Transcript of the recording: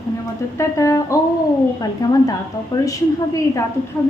এখনের মতো টাটা। ও, কালকে আমার দাঁত অপারেশন হবে, দাঁত উঠাবে।